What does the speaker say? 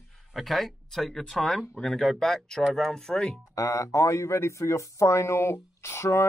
Okay, take your time. We're going to go back, try round three. Are you ready for your final try?